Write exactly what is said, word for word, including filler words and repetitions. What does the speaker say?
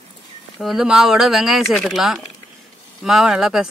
இப்போ வந்து மாவோட வெங்காயம் சேர்த்துக்கலாம். மாவை நல்லா பிச.